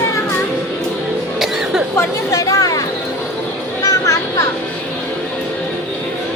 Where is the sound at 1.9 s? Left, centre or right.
Left.